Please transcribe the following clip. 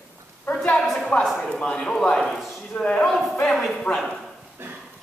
Her dad was a classmate of mine at Old Ivy's. She's an old family friend.